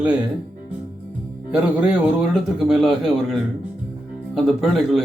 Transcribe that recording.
ஏறக்குறைய ஒரு வருடத்திற்கு மேலாக அவர்கள் அந்த பேழைக்குள்ளே.